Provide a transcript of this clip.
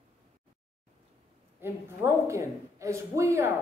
and broken as we are.